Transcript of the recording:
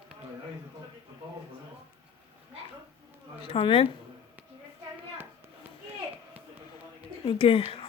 다음엔 이게.